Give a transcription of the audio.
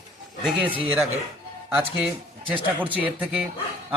দেখিয়েছি এর আগে, আজকে চেষ্টা করছি এর থেকে।